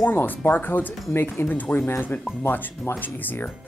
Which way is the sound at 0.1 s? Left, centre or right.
Left.